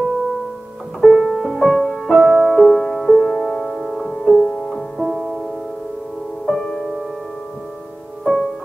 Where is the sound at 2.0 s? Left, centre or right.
Centre.